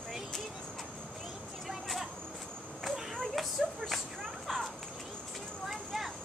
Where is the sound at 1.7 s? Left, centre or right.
Centre.